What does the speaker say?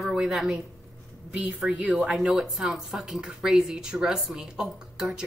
Way that may be for you. I know it sounds fucking crazy, trust me. Oh, guard your